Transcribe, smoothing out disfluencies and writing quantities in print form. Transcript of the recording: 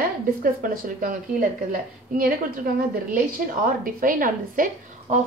Discuss பண்ண சொல்லியிருக்காங்க. கீழே இருக்கிறதுல இங்கே என்ன கொடுத்துருக்காங்க? The relation R define on the set of.